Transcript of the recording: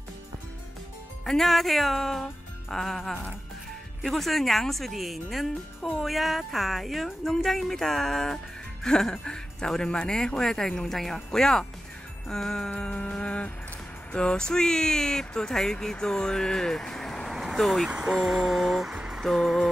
안녕하세요. 이곳은 양수리에 있는 호야 다육 농장입니다. 자, 오랜만에 호야 다육 농장에 왔고요. 또 수입 또 다육이돌 또 있고 또.